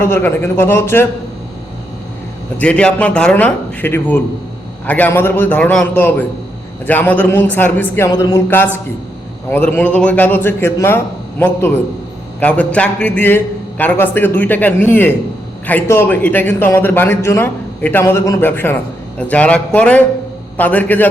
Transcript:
দরকার নেই। কিন্তু কথা হচ্ছে, যেটি আপনার ধারণা সেটি ভুল। আগে আমাদের প্রতি ধারণা আনতে হবে যে আমাদের মূল সার্ভিস কি, আমাদের মূল কাজ কি। আমাদের মূলত কাজ হচ্ছে খেদমা মক্তবের। কাউকে চাকরি দিয়ে কারো কাছ থেকে 2 টাকা নিয়ে খাইতে হবে, এটা কিন্তু আমাদের বাণিজ্য না, এটা আমাদের কোনো ব্যবসা না। যারা করে তাদেরকে যে।